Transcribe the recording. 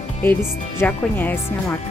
Eles já conhecem a marca.